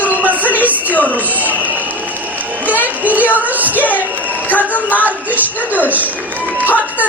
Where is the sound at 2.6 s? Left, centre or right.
Right.